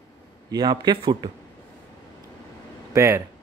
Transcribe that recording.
ये आपके फुट, पैर।